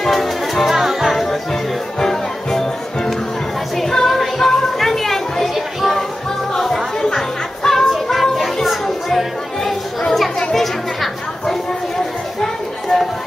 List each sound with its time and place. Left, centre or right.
0.0 s music: centre
0.7 s music: centre
1.1 s music: centre
4.4 s chatter: centre
4.7 s a sound: centre
6.5 s music: centre
7.9 s music: centre
10.5 s chatter: centre
12.4 s children playing: centre